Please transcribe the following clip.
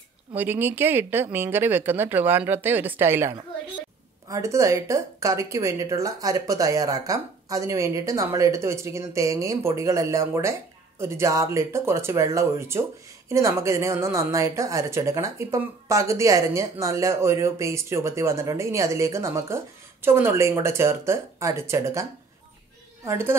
മുരിങ്ങയ്ക്ക ഇട്ട് മീൻകറി വെക്കുന്ന ട്രിവാൻഡ്രത്തെ ഒരു സ്റ്റൈലാണ്. അടുത്തതായിട്ട് കറിക്ക് വേണ്ടിയിട്ടുള്ള അരപ്പ് തയ്യാറാക്കാം. അതിന് വേണ്ടിയിട്ട് നമ്മൾ എടുത്തു വെച്ചിരിക്കുന്ന തേങ്ങയും പൊടികളെല്ലാം കൂടെ ഒരു ജാറിലിട്ട് കുറച്ച് വെള്ളം ഒഴിച്ചു. ഇനി നമുക്കിതിനെ ഒന്ന് നന്നായിട്ട് അരച്ചെടുക്കണം. ഇപ്പം പകുതി അരഞ്ഞ് നല്ല ഒരു പേസ്റ്റ് രൂപത്തിൽ വന്നിട്ടുണ്ട്. ഇനി അതിലേക്ക് നമുക്ക് ചുവന്നുള്ളിയും കൂടെ ചേർത്ത് അരച്ചെടുക്കാം. അടുത്തത്.